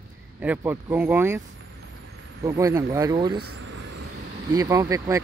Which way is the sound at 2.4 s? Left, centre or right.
Centre.